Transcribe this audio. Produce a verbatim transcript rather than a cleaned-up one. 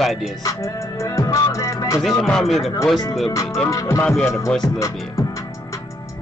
Like this. Cause this remind me of The Voice a little bit. It remind me of The Voice a little bit.